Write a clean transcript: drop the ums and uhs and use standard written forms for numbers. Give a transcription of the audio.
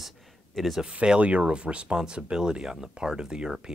It is a failure of responsibility on the part of the European.